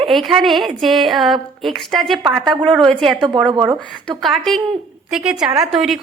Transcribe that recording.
এখানে যে এক্সট্রা যে পাতাগুলো রয়েছে এত বড় বড়, তো কাটিং থেকে চারা তৈরি।